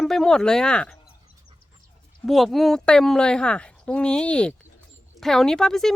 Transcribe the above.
ไปหมดเลยอะ บวบงูเต็มเลยค่ะ ตรงนี้อีก แถวนี้ป้าพี่ซี่